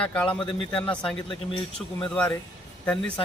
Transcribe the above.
काळामध्ये मी त्यांना सांगितलं की मी इच्छुक उमेदवार आहे. त्यांनी.